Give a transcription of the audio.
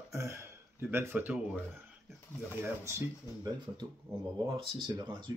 Des belles photos derrière aussi, une belle photo. On va voir si c'est le rendu.